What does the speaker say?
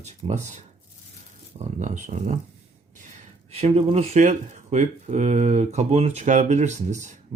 Çıkmaz. Ondan sonra. Şimdi bunu suya koyup kabuğunu çıkarabilirsiniz.